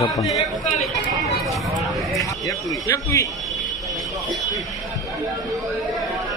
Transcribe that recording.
56. 21.